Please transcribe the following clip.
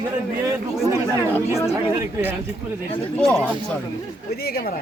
ও, sorry.